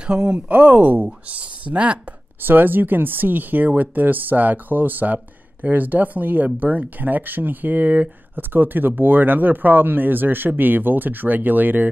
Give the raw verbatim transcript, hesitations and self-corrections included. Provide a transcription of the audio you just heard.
Comb. Oh, snap. So as you can see here with this uh, close-up, there is definitely a burnt connection here. Let's go through the board. Another problem is there should be a voltage regulator.